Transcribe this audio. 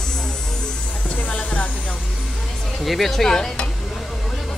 अच्छे वाला करा के जाऊंगी। ये भी अच्छा ही है।